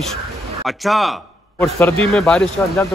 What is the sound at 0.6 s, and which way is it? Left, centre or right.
Speech, centre.